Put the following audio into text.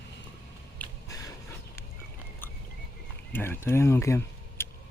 എത്രയാ നോക്കിയാ.